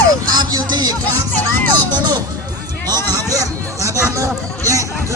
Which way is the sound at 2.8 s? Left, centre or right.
Right.